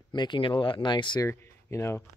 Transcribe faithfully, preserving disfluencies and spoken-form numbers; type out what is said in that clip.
making it a lot nicer, you know.